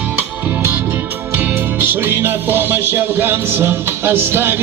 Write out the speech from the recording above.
Шли на помощь афганцам, оставив.